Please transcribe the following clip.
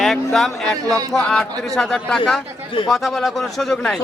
একদম 1,38,000 টাকা, কথা বলার কোনো সুযোগ নাই।